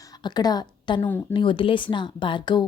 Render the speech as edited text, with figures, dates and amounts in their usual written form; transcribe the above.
అక్కడ తను వదిలేసిన భార్గవ్.